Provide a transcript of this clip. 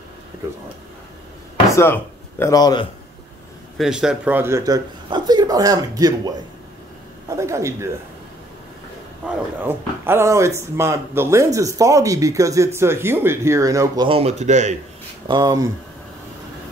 It goes on. So that ought to finish that project up. I'm thinking about having a giveaway. I think I need to, I don't know. It's the lens is foggy because it's humid here in Oklahoma today.